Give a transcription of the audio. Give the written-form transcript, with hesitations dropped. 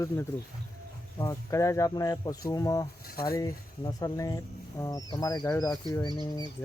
મિત્રો, કદાચ આપણે પશુઓમાં સારી નસલની તમારે ગાયો રાખવી હોય એની.